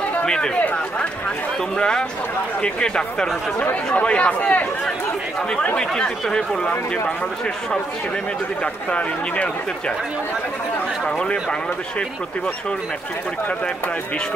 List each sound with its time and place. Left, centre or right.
0.2 s chatter: centre
1.8 s speech: centre
3.5 s speech: left
5.8 s speech: centre
8.9 s speech: left
11.1 s speech: centre